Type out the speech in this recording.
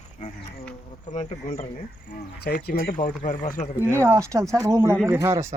వృత్తం అంటే గుండ్రని, చైత్యం అంటే బౌద్ధ పరిభాషలో ఒక ఇది hostel sir, room. ఇది విహార సార్.